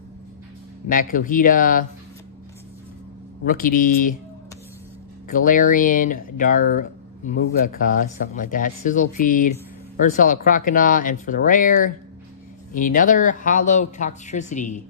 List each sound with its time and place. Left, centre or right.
0.8 s speech: left
3.4 s speech: left
5.3 s speech: left